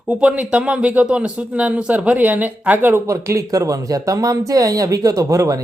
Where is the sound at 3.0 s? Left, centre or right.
Right.